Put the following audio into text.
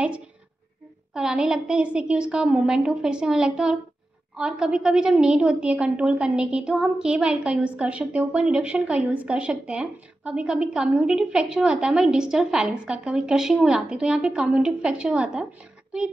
कराने लगते हैं, जिससे कि उसका मूवमेंट वो फिर से होने लगता है। और कभी कभी जब नीड होती है कंट्रोल करने की तो हम के वायर का यूज़ कर सकते हैं, ओपन रिडक्शन का यूज़ कर सकते हैं। कभी कभी कम्यूनिटी फ्रैक्चर होता है हमारी डिस्टल फैलिंग्स का, कभी क्रशिंग हो जाती है तो यहाँ पे कम्यूनिटी फ्रैक्चर होता है, तो ये।